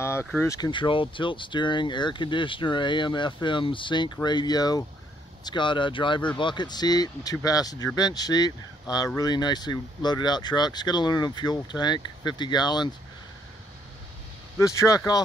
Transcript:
Cruise control, tilt steering, air conditioner, AM, FM, sync radio. It's got a driver bucket seat and two passenger bench seat. Really nicely loaded out truck. It's got an aluminum fuel tank, 50 gallons. This truck